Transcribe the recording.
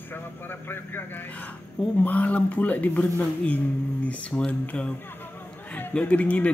Oh, malam pula dia berenang. Ini mantap. Nggak kedinginan.